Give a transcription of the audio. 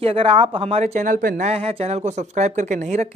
कि अगर आप हमारे चैनल पर नए हैं, चैनल को सब्सक्राइब करके नहीं रखे।